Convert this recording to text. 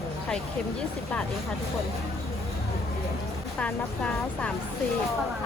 ไข่เค็ม 20 บาทเองค่ะทุกคน ตาลมะพร้าว 30